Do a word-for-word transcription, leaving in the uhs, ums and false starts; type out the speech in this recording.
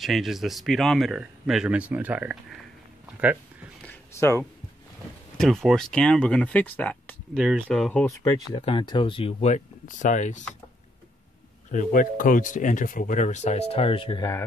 Changes the speedometer measurements on the tire. Okay, so through FORScan, we're gonna fix that. There's a whole spreadsheet that kind of tells you what size, sorry, what codes to enter for whatever size tires you have.